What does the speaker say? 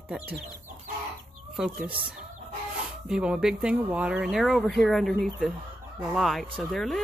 That to focus. Gave them a big thing of water, and they're over here underneath the light, so they're a